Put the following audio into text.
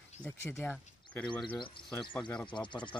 लक्ष द्या. शेतकरी वर्ग स्वयंपाकघरात वापरतात.